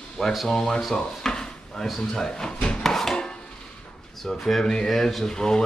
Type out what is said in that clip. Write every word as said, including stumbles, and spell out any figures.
Wax on, wax off. Nice and tight. So if you have any edge, just roll